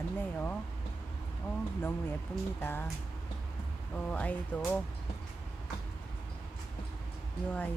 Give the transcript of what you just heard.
같네요. 너무 예쁩니다. 아이도 이 아이.